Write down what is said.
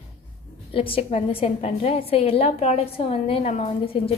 Lipstick வந்து send பண்ணுறேன். So எல்லா ப்ராடக்ட்ஸும் வந்து நம்ம வந்து செஞ்சு.